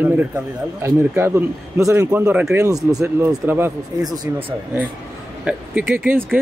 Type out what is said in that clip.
Al mercado Hidalgo. Al mercado. No saben cuándo arrancarían los trabajos. Eso sí no sabemos. ¿Qué